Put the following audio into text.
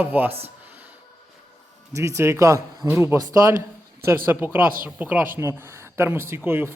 Вас. Дивіться, яка груба сталь. Це все покрашено термостійкою.